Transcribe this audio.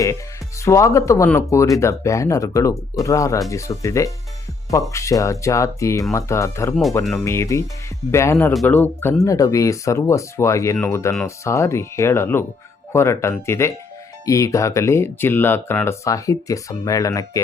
ಸ್ವಾಗತವನ್ನು ಕೋರಿದ ಬ್ಯಾನರ್ಗಳು ರಾರಾಜಿಸುತ್ತಿದೆ. ಪಕ್ಷ, ಜಾತಿ, ಮತ, ಧರ್ಮವನ್ನು ಮೀರಿ ಬ್ಯಾನರ್ಗಳು ಕನ್ನಡವೇ ಸರ್ವಸ್ವ ಎನ್ನುವುದನ್ನು ಸಾರಿ ಹೇಳಲು ಹೊರಟಂತಿದೆ. ಈಗಾಗಲೇ ಜಿಲ್ಲಾ ಕನ್ನಡ ಸಾಹಿತ್ಯ ಸಮ್ಮೇಳನಕ್ಕೆ.